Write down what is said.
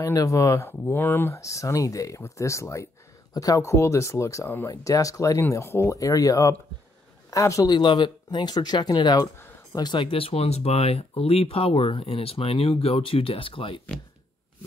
Kind of a warm, sunny day with this light. Look how cool this looks on my desk, lighting the whole area up. Absolutely love it. Thanks for checking it out. Looks like this one's by Lepower, and it's my new go-to desk light.